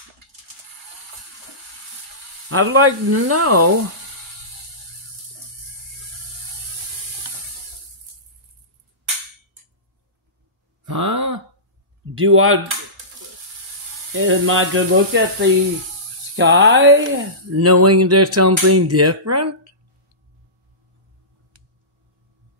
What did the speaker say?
I'd like to know. Huh? Am I to look at the sky knowing there's something different?